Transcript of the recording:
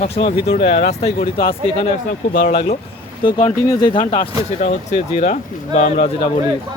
সবসময় ভিতরে রাস্তায় করি, তো আজকে এখানে আসলাম, খুব ভালো লাগলো। তো কন্টিনিউ যে ধানটা আসছে সেটা হচ্ছে জিরা, বা আমরা যেটা বলি।